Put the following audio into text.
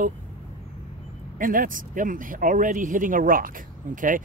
And that's, I'm already hitting a rock, okay?